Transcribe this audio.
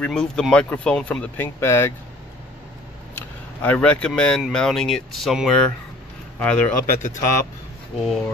Remove the microphone from the pink bag. I recommend mounting it somewhere, either up at the top or